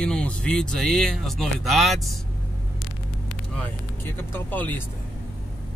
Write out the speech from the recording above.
Uns vídeos aí, as novidades. Olha, aqui é a capital paulista.